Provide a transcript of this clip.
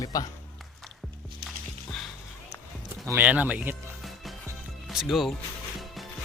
May pa. Mamaya na, mainit. Let's go.